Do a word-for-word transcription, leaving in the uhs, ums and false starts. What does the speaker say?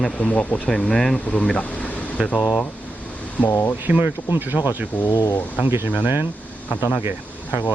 고무가 꽂혀 있는 구조입니다. 그래서 뭐 힘을 조금 주셔가지고 당기시면은 간단하게 탈거.